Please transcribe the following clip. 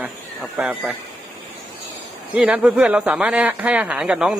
เอาไปเอาไป นี่นะเพื่อนๆเราสามารถให้อาหารกับน้อง